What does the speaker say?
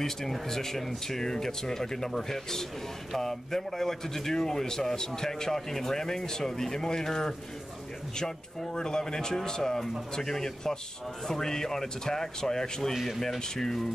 Least in position to get a good number of hits. Then what I elected to do was some tank shocking and ramming. So the Immolator jumped forward 11 inches, so giving it +3 on its attack. So I actually managed to